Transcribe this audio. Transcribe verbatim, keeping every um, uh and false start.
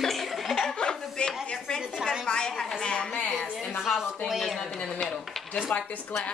There's a big difference because Maya has Has more mass. And the hollow thing, there's nothing in the middle. Just like this glass.